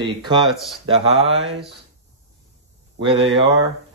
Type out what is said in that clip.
It cuts the highs where they are.